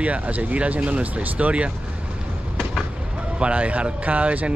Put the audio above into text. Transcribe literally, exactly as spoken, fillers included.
A seguir haciendo nuestra historia para dejar cada vez en